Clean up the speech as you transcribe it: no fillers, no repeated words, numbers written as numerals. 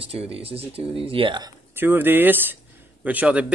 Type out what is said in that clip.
Two of these. Is it two of these? Yeah. Two of these, which are the